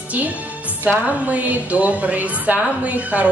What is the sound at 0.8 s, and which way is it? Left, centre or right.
A woman's voice, right.